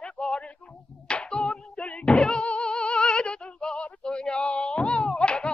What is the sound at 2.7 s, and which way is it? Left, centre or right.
Female singing, centre.